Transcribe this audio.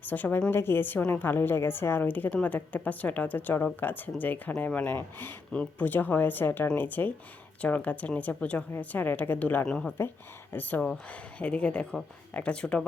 So সবাই মিলে গিয়েছি, অনেক ভালোই লেগেছে। আর ওইদিকে তোমরা দেখতে পাচ্ছ এটা হচ্ছে চড়ক গাছ, যেখানে মানে পুজো হয়েছে, এটার নিচেই চড়ক গাছের নিচে পুজো হয়েছে, আর এটাকে দুলানো হবে। সো এদিকে দেখো একটা ছোটো।